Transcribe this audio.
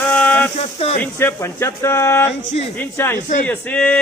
75. 375. 80. 380 SC.